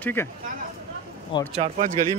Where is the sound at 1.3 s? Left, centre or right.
Centre.